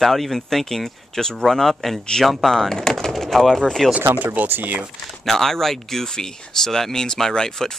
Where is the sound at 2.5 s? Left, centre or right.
Centre.